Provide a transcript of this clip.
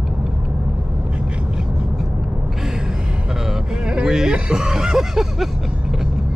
We.